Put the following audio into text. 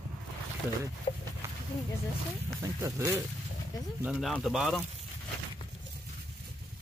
Okay. Is this it? I think that's it. Is it? Nothing down at the bottom?